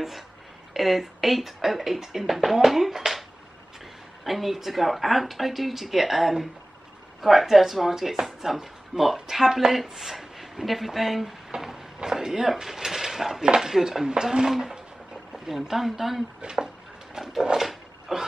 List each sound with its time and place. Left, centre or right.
0.7 s speech: centre
11.5 s speech: centre
13.8 s speech: right
15.4 s speech: centre
16.5 s a sound: centre
18.1 s speech: centre